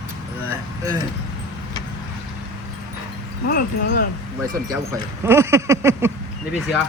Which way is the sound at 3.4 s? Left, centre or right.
Left.